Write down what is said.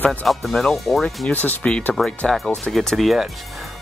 Defense up the middle, or he can use his speed to break tackles to get to the edge.